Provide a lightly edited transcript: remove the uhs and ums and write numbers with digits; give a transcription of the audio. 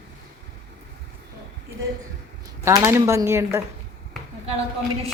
ഇത് കാണാനും ഭംഗിയുണ്ട്. Colour combination.